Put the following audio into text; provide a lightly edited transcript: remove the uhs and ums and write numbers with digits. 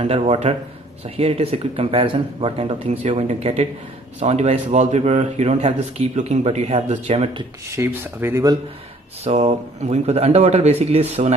Underwater. So here it is a quick comparison, what kind of things you're going to get it. So on device wallpaper, you don't have this keep looking, but you have this geometric shapes available. So moving for the underwater, basically is so nice.